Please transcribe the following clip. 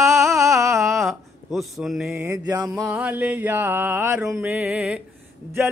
हुस्न जमाल यार में।